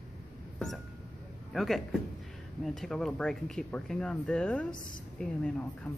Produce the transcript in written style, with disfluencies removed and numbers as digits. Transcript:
So, okay, I'm going to take a little break and keep working on this, and then I'll come